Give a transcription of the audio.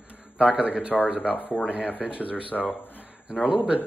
Back of the guitar is about 4.5 inches or so, and they're a little bit